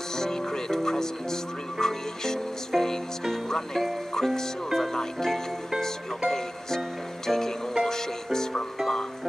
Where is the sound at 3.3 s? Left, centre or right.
Centre.